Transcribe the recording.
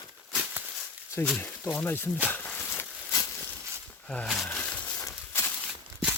저기 또 하나 있습니다. 아.